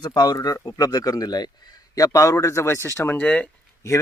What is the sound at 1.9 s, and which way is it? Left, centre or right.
Speech, left.